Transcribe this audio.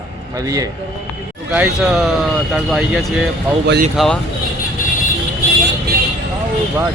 મળીએ. તો ગાઈસ, અત્યારે તો આવી ગયા છીએ પાઉભાજી ખાવા. પાઉભાજી.